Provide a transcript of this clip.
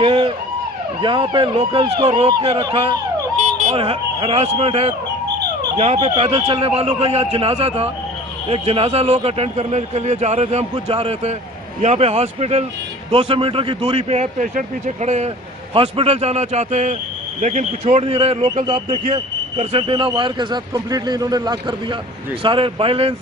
यहाँ पे लोकल्स को रोक के रखा है और हरासमेंट है। यहाँ पे पैदल चलने वालों का यहाँ जनाजा था, एक जनाजा लोग अटेंड करने के लिए जा रहे थे, हम खुद जा रहे थे। यहाँ पे हॉस्पिटल 200 मीटर की दूरी पे है, पेशेंट पीछे खड़े हैं, हॉस्पिटल जाना चाहते हैं लेकिन छोड़ नहीं रहे लोकल्स। आप देखिए कंसर्टिना वायर के साथ कम्प्लीटली इन्होंने लॉक कर दिया सारे बाईलेंस।